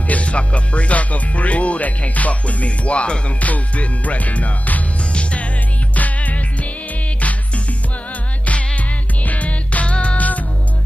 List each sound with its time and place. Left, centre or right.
0.1 s speech: left
5.1 s music: left
10.1 s music: left